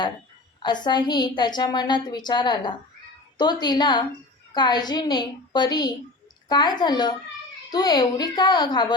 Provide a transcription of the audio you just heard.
असाही त्याच्या मनात विचार आला. तो तिला काळजीने, "परी, काय झालं? तू एवढी का घाबरली?